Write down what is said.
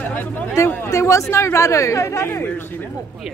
There was no raru.